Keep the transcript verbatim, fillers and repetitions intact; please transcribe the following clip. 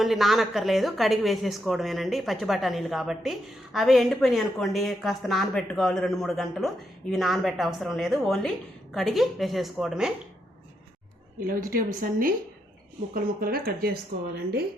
Only నానక్కర్లేదు, కడిగి వేసేసుకోవడమేనండి. పచ్చి బఠానీలు కాబట్టి. అవి ఎండిపోయినాయి అనుకోండి, కాస్త నానబెట్టుకోవాలి రెండు మూడు గంటలు. ఇవి నానబెట్ట అవసరం లేదు, ఓన్లీ కడిగి వేసేసుకోవడమే. ఇలా వెజిటేబుల్స్ అన్నీ ముక్కలు ముక్కలుగా కట్ చేసుకోవాలండి.